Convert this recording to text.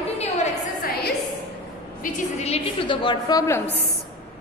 Continue our exercise which is related to the word problems.